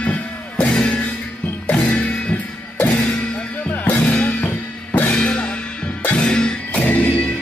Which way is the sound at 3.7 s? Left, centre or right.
Left.